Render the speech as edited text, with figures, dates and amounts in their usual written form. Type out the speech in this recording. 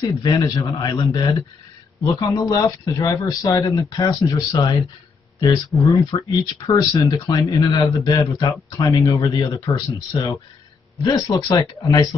The advantage of an island bed. Look on the left, the driver's side and the passenger side. There's room for each person to climb in and out of the bed without climbing over the other person. So this looks like a nice